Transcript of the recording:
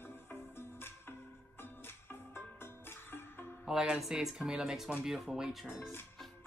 All I gotta say is Camila makes one beautiful waitress.